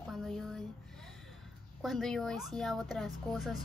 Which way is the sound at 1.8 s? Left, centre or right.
Centre.